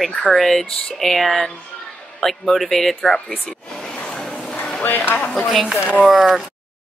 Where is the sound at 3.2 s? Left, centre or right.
Left.